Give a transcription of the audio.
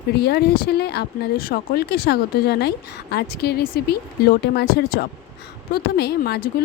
রিয়ার হেসেলে আপনাদের সকলকে স্বাগত জানাই। আজকের রেসিপি লোটে মাছের চপ। প্রথমে মাছগুলো।